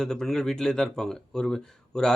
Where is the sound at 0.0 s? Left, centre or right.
Centre.